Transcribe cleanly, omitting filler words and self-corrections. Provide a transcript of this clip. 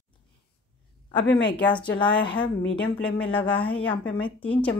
अभी मैं गैस जलाया है, मीडियम फ्लेम में लगा है। यहाँ पे मैं 3 चम्मच।